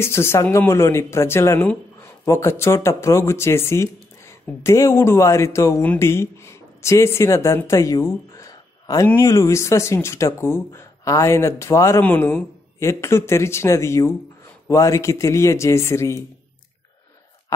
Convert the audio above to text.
క్రీస్తు సంఘములోని ప్రజలను ఒకచోట ప్రోగు చేసి దేవుడు వారితో ఉండి చేసినదంతయు అన్యులు విశ్వసించుటకు ఆయన ద్వారమును ఎట్లు తెరిచినదియు వారికి తెలియజేసిరి.